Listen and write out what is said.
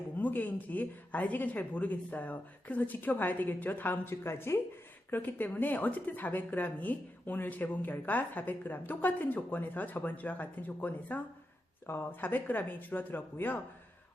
몸무게인지 아직은 잘 모르겠어요. 그래서 지켜봐야 되겠죠. 다음 주까지. 그렇기 때문에 어쨌든 400g이 오늘 재본 결과 400g 똑같은 조건에서 저번 주와 같은 조건에서 400g이 줄어들었고요.